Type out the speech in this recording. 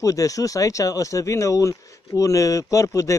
De sus, aici o să vină un corp de